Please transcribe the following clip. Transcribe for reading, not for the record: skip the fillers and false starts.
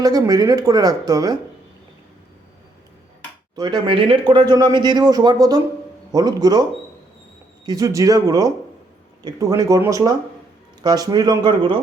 এটাকে মেরিনেট করে রাখতে হবে। তো এটা মেরিনেট করার জন্য আমি দিয়ে দিব সবার প্রথম হলুদ গুঁড়ো, কিছু জিরা গুঁড়ো, একটুখানি গরম মশলা, কাশ্মীরি লঙ্কার গুঁড়ো।